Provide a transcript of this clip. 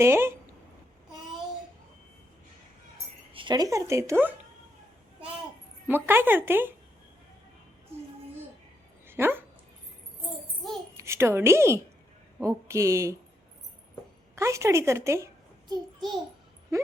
ते स्टडी करते तू? मग काय करते? हां, स्टडी. ओके, काय स्टडी करते?